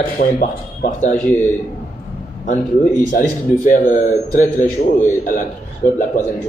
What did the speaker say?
4 points partagés entre eux et ça risque de faire très très chaud lors de la troisième journée.